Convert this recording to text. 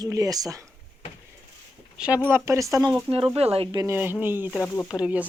Леса. Ще була б перестановок не робила, якби не її треба було перев'язати.